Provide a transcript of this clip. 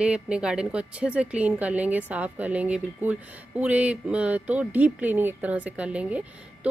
अपने गार्डन को अच्छे से क्लीन कर लेंगे, साफ़ कर लेंगे बिल्कुल पूरे, तो डीप क्लीनिंग एक तरह से कर लेंगे।